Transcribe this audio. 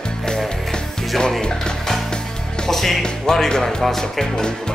非常に腰悪い方に関しては結構いいと思います。